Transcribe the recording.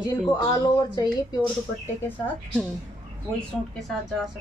जिनको all over चाहिए pure दुपट्टे के साथ, वही सूट के साथ जा सकते।